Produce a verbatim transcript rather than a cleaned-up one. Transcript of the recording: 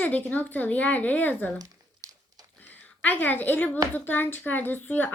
Aşağıdaki noktalı yerlere yazalım. Arkadaşlar, eli buzluktan çıkardığı suyu.